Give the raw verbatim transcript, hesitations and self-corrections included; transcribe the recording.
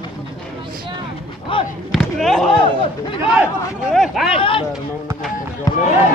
नौ नम्बर।